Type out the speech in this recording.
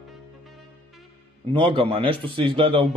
Nogama, nešto se izgleda.